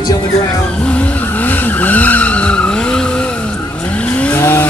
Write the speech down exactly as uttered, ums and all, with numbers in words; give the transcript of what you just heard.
On the ground.